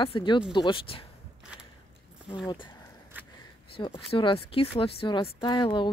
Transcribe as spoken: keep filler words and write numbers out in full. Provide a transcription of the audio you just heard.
Сейчас идет дождь. Вот. Все, все раскисло, все растаяло.